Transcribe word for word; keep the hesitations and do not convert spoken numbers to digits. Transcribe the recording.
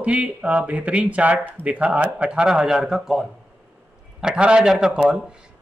ही बेहतरीन चार्ट देखा आज, अठारह हज़ार का कॉल, अठारह हज़ार का कॉल।